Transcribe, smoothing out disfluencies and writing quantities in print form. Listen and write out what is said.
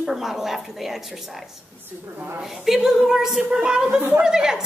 Supermodel after they exercise? Supermodel. People who are a supermodel before they exercise.